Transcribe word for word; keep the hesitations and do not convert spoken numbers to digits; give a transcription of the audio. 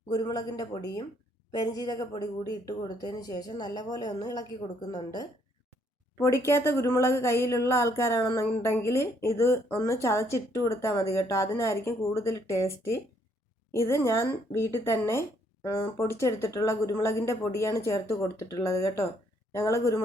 കുരുമുളകിന്റെ പൊടിയും പെരുംജീരകപ്പൊടി കൂടി ഇട്ട് കൊടുത്തതിന് ശേഷം നല്ലപോലെ ഒന്ന് ഇളക്കി കൊടുക്കുന്നുണ്ട്. പൊടിക്കാത്ത കുരുമുളക് കയ്യിലുള്ള ആൾക്കാരാണെന്നുണ്ടെങ്കിൽ ഇത് ഒന്ന് ചതച്ചിട്ട് കൊടുത്താൽ മതി കേട്ടോ, അതിനായിരിക്കും കൂടുതൽ ടേസ്റ്റ്. ഇത് ഞാൻ വീട്ടിൽ തന്നെ പൊടിച്ചെടുത്തിട്ടുള്ള കുരുമുളകിന്റെ പൊടിയാണ് ചേർത്ത് കൊടുത്തിട്ടുള്ളത് കേട്ടോ. ഞങ്ങൾ കുരുമുളക്.